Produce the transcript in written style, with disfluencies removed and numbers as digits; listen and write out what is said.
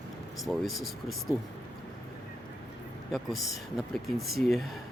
Слава Ісусу Христу! Якось наприкінці.